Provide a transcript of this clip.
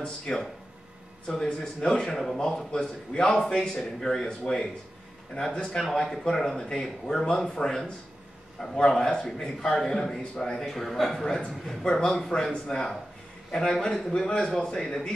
Skill. So there's this notion of a multiplicity. We all face it in various ways. And I'd just kind of like to put it on the table. We're among friends, more or less. We may part enemies, but I think we're among friends. We're among friends now. And we might as well say that these